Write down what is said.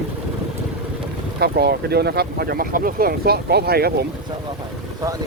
ครับก็เดียวนะครับเราจะมาขับรถเครื่องเซาะกอไผ่ครับผม เซาะกอไผ่เซาะนี่